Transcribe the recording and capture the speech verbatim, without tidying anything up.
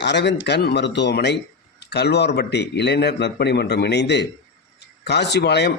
அரவிந்த் கண் மருத்துவமனை, கல்வார்பட்டி இளைஞர் நற்பணி மன்றம் இணைந்து காசிபாளையம்.